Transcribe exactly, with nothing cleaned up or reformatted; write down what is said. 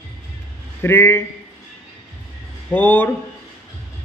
Three, four.